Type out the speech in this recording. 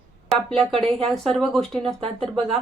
आपल्याकडे ह्या सर्व गोष्टी नसतात तर बघा.